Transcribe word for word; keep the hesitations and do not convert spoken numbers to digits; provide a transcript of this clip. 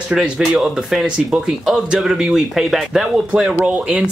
Yesterday's video of the fantasy booking of W W E Payback. That will play a role in